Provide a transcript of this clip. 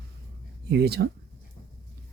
2회전.